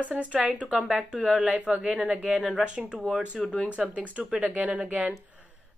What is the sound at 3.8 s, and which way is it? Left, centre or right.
A woman's voice, right.